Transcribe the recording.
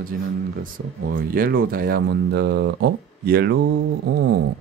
지는 것은 yellow diamond, yellow.